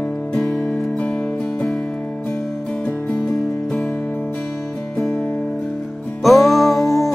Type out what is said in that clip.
Oh.